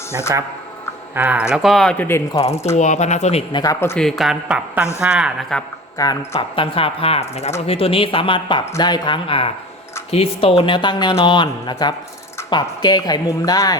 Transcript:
นะครับ แล้วก็จุดเด่นของตัว Panasonic นะครับก็คือการปรับตั้งค่านะครับ การปรับตั้งค่าภาพนะครับ ก็คือตัวนี้สามารถปรับได้ทั้งkeystone แนวตั้งแนวนอนนะครับ ปรับแก้ไขมุมได้